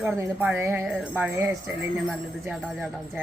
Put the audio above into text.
പറഞ്ഞത് പഴയ hair style തന്നെ നല്ലത് ചേട്ടാ ചേട്ടാ.